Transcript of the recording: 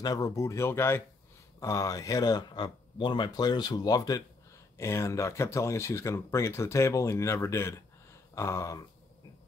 Never a Boot Hill guy. I had one of my players who loved it and kept telling us he was going to bring it to the table, and he never did.